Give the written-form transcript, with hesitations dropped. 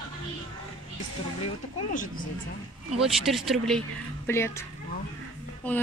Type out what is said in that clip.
300 рублей. Вот такой может взять, а? Вот 400 рублей плед. А? Он.